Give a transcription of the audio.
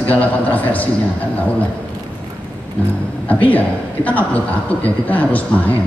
Segala kontroversinya kan tahu lah. Nah, tapi ya kita nggak perlu takut ya, kita harus main.